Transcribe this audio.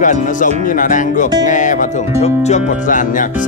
Gần nó giống như là đang được nghe và thưởng thức trước một dàn nhạc.